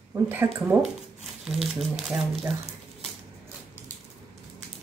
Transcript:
ونتحكموا، لازم نحيو الداخل.